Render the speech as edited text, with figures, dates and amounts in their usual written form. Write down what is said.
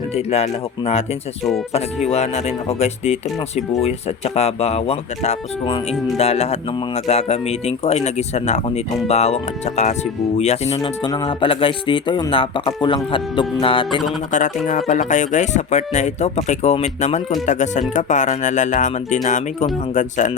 Ilalahok natin sa sopas. Naghiwa na rin ako guys dito ng sibuyas at saka bawang. Pagkatapos ko ngang ihanda lahat ng mga gagamitin ko ay nagisa na ako nitong bawang at saka sibuyas. Sinunod ko na nga pala guys dito yung napakapulang hotdog natin. Kung nakarating nga pala kayo guys sa part na ito, paki-comment naman kung tagasan ka para nalalaman din namin kung hanggang saan.